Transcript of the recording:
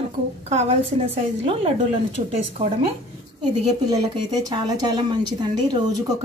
మనకు కావాల్సిన సైజులో లడ్డూలను చుట్టేసుకోవడమే. ఎదిగే పిల్లలకైతే చాలా చాలా మంచిదండి. రోజుకొక